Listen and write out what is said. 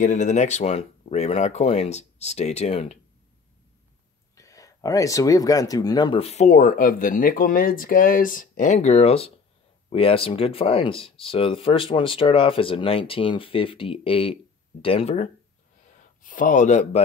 Get into the next one, Ravenhawke Coins. Stay tuned. All right, so we have gotten through number 4 of the nickel mids, guys and girls. We have some good finds. So the first one to start off is a 1958 Denver, followed up by